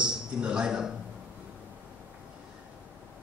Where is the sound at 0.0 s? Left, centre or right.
Centre.